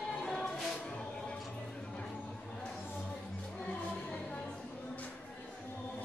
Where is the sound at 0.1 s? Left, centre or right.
Centre.